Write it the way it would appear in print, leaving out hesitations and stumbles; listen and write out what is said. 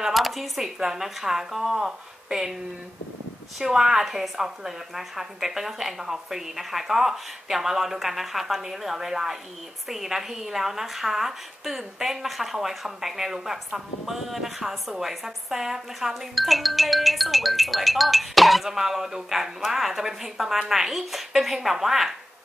อัลบั้มที่ 10 แล้วนะคะ ก็เป็น ชื่อว่า Taste of Love นะคะเพลง title ก็คือ Alcohol Free นะคะ ก็เดี๋ยวมารอดูกันนะคะ ตอนนี้เหลือเวลาอีก 4 นาทีแล้วนะคะ ตื่นเต้นนะคะ TWICE comeback ในลุคแบบ summer นะคะ สวยแซ่บๆนะคะริมทะเลสวยสวยก็เดี๋ยวจะมารอดูกันว่าจะเป็นเพลงประมาณไหน เป็นเพลงแบบว่า